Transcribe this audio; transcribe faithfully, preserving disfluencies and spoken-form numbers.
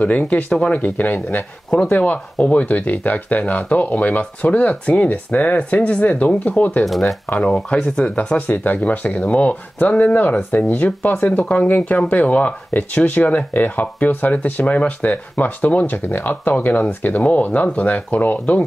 連携しておかなきゃいけないんでね、この点は覚えておいていただきたいなと思います。それでは次にですね、先日ね、ドンキホーテのね、あの、解説出させていただきましたけども、残念ながらですね、にじゅっパーセント還元キャンペーンは、え中止がね、え発表されてしまいまして、まあ、一悶着ね、あったわけなんですけども、なんとね、このドン